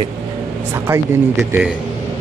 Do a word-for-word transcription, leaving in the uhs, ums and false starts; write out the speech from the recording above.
坂出に出て。